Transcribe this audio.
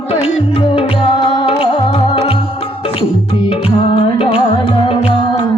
సంపన్నుడా, స్తుతి గానాల.